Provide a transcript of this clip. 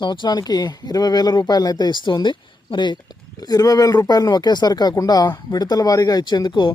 సంవత్సరానికి 20,000 రూపాయలను అయితే ఇస్తుంది. మరి 20,000 రూపాయలను ఒకేసారి కాకుండా విడతల వారీగా ఇచ్చేందుకు.